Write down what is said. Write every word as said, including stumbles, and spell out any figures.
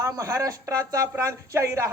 महाराष्ट्राचा प्राण शाहीर.